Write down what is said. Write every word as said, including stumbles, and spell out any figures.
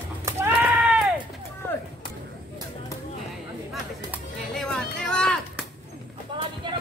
Lewat, lewat. Apalagi.